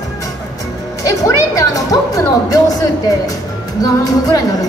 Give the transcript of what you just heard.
これってトップの秒数って何分ぐらいになる？